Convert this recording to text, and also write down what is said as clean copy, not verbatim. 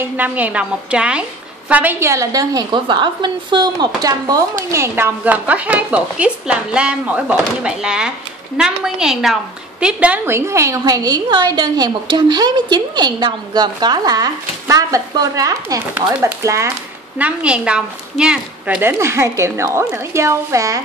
5.000 đồng một trái. Và bây giờ là đơn hàng của Võ Minh Phương 140.000 đồng, gồm có hai bộ kit làm lam, mỗi bộ như vậy là 50.000 đồng. Tiếp đến Nguyễn Hoàng Hoàng Yến ơi, đơn hàng 129.000 đồng, gồm có là 3 bịch borat nè, mỗi bịch là 5.000 đồng nha. Rồi đến là hai kẹo nổ nữa, dâu và